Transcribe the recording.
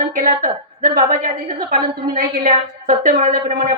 केला तर. जर बाबाच्या आदेशाचं पालन तुम्ही नाही केल्या, सत्य मर्यादेप्रमाणे.